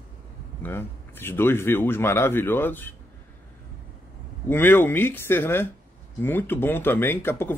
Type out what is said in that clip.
Né? Esses dois VUs maravilhosos. O meu mixer, né? Muito bom também. Daqui a pouco eu